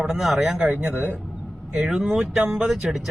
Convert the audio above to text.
അവിടെ നിന്ന് അറിയാൻ കഴിഞ്ഞത് 750 ചെടിച്ചട്ടി.